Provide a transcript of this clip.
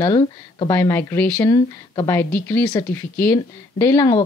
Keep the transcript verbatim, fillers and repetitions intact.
Ka bai migration, ka bai degree certificate, deilang.